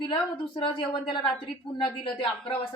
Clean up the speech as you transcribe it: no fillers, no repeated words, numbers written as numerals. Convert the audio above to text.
दिलं, मग दुसरं जेवण त्याला रात्री पुन्हा दिलं ते 11 वाजता.